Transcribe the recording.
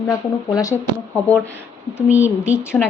তোমরা কোনো পলাশের কোনো খবর তুমি দিচ্ছ না।